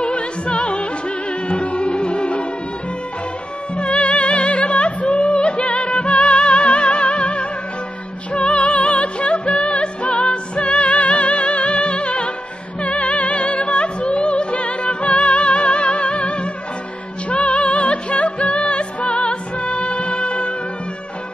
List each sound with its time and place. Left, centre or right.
0.0 s music: left
3.7 s music: left
17.3 s music: left